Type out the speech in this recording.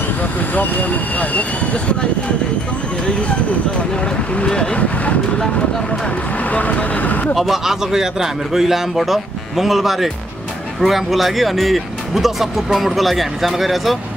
कोही जब गर्नुहुन्छ होइन, त्यसको लागि चाहिँ यो चाहिँ एकदमै धेरै युजफुल हुन्छ भन्ने एउटा थिमले है हाम्रो इलाम बजारबाट हामी सुरु गर्न गइरहेको छौँ। अब आजको यात्रा हामीहरूको इलामबाट मङ्गलबारे प्रोग्रामको लागि अनि बुद्ध सबको प्रमोटको लागि हामी जान गइरहेछौँ।